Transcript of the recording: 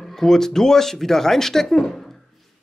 Kurz durch, wieder reinstecken.